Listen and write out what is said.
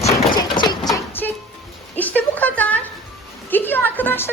Çek çek çek çek çek. İşte bu kadar. Gidiyor arkadaşlar.